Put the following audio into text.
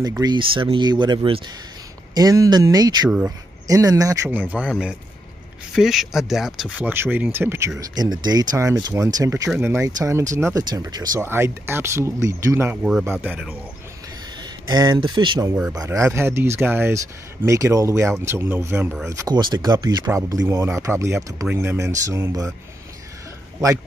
Degrees, 78, whatever it is. In the natural environment, fish adapt to fluctuating temperatures. In the daytime, it's one temperature. In the nighttime, it's another temperature. So I absolutely do not worry about that at all. And the fish don't worry about it. I've had these guys make it all the way out until November. Of course, the guppies probably won't. I'll probably have to bring them in soon. But like